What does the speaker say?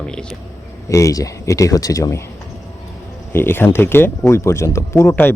এই যে এটাই হচ্ছে জমি, এখান থেকে ওই পর্যন্ত পুরোটাই।